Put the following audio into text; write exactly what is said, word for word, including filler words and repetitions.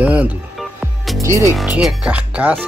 Direitinho a carcaça.